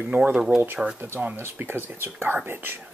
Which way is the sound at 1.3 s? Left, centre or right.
Right.